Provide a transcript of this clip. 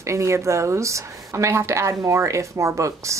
Any of those. I may have to add more if more books